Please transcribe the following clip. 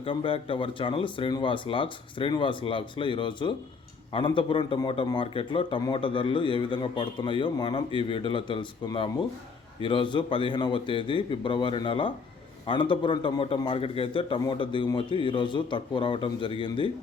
Welcome back to our channel Srinivas vlogs. Srinivas లాగ్స్లో ఈరోజు Anantapuram tomato మార్కెట్లో tomato ధరలు ఏ విధంగా పడుతున్నాయో మనం ఈ వీడియోలో తెలుసుకుందాము. ఈరోజు 15వ తేదీ ఫిబ్రవరి నెల. అనంతపురం టమోటా మార్కెట్కి అయితే టమోటా దిగుమతి ఈరోజు తక్కువ రావటం జరిగింది.